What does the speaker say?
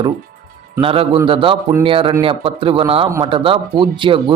ನರಗುಂದದ ಪುಣ್ಯಾರಣ್ಯ ಪತ್ರಿವನ ಮಠದ ಪೂಜ್ಯ.